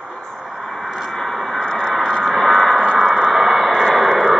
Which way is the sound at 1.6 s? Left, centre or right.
Centre.